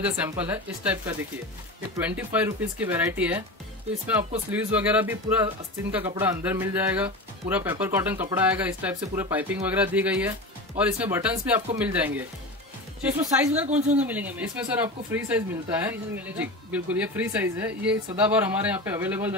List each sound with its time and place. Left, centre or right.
0.0 s speech: centre
4.5 s speech: centre
13.7 s speech: right
13.9 s speech: centre